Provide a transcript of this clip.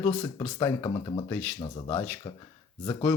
Досить простенька математична задачка, з якою